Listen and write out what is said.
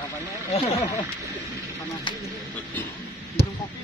Minum kopi.